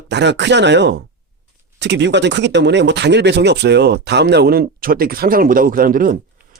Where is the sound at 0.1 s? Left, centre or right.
Right.